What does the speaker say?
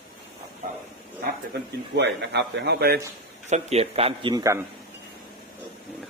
ครับ ครับ แต่เพิ่นกินกล้วยนะครับ เดี๋ยวเราไปสังเกตการกินกัน นี่นะ